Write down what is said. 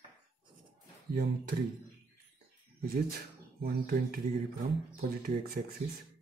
M3, which is 120 degree from positive x-axis.